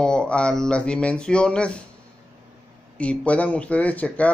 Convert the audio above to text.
A las dimensiones y puedan ustedes checar.